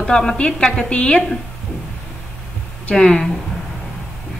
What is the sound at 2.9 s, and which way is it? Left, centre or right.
Speech, centre.